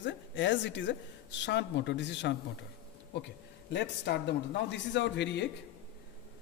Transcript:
As it is a shunt motor, this is shunt motor. Okay, let's start the motor. Now this is our variac.